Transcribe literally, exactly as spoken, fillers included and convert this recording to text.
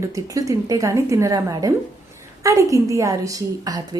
తిట్లు తింటే గాని తినరా మేడం? అడిగింది ఆరుషి. ఆద్వి.